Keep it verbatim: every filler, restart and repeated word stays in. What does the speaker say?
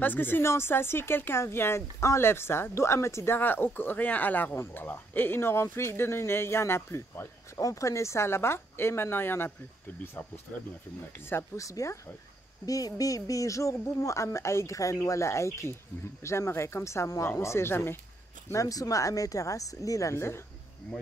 Parce que sinon ça, si quelqu'un vient, enlève ça, du amati dara, au- rien à la ronde. Voilà. Et ils n'auront plus, dinañu ne y en a plus. Ouais. On prenait ça là-bas et maintenant il y en a plus. Te bii, ça pousse très bien fi mu nekk nii. Ça pousse bien. Ouais. Bi bi bi jour bu mu am ay graines wala ay kii. J'aimerais comme ça, moi, on Waaw, waaw, gisoo. sait jamais. Même su ma amee terrasse, lii lan la? Mooy.